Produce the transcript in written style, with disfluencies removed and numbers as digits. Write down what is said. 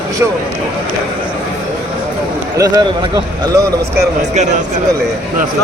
Hello sir, വണക്കം. Hello, നമസ്കാരം. നമസ്കാരം. സുഖല്ലേ?